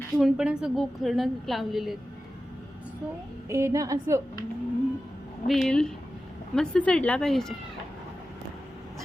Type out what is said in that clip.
इथून पण असं गोकर्ण लावलेले आहेत. सो हे ना असं वेल मस्त चढला पाहिजे.